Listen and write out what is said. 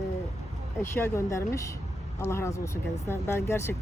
Eşya göndermiş. Allah razı olsun kendisine. Ben gerçekten.